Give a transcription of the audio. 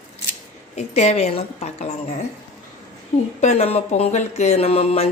இது தேவையானது பார்க்கலாங்க. இப்போ நம்ம பொங்கலுக்கு நம்ம